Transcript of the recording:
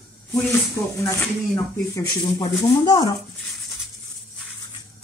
Pulisco un attimino qui che è uscito un po' di pomodoro.